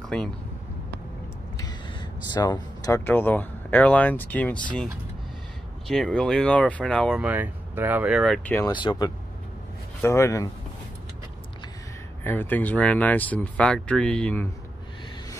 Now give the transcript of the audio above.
Clean. So tucked all the airlines, can't even see. You can't really, you'll never find out where that I have an air ride kit unless you open the hood, and everything's ran nice and factory and.